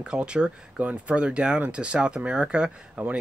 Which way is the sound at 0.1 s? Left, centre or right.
Centre.